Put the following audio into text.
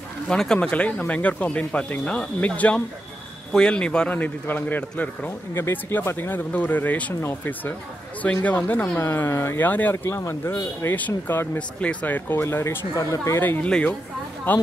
வணக்கம் மக்களை, நம்ம எங்கே இருக்கோம் அப்படின்னு பார்த்தீங்கன்னா மிக்ஜாம் புயல் நிவாரண நிதி வழங்குற இடத்துல இருக்கிறோம். இங்கே பேசிக்கலாக பார்த்தீங்கன்னா இது வந்து ஒரு ration office. So இங்கே வந்து நம்ம யார் யாருக்கெல்லாம் வந்து ration card misplace ஆகிருக்கோ இல்லை ரேஷன் கார்டில் பேரே இல்லையோ அவங்க